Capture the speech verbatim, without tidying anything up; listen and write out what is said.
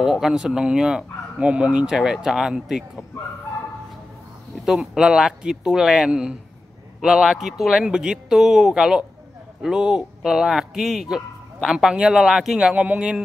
Cowok kan senengnya ngomongin cewek cantik. Itu lelaki tulen. Lelaki tulen begitu. Kalau lu lelaki, tampangnya lelaki nggak ngomongin.